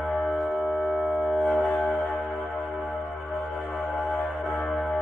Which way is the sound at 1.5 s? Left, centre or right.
Left.